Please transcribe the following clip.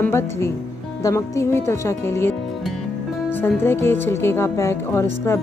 Number 3, दमकती हुई त्वचा के लिए संतरे के छिलके का पैक और स्क्रब।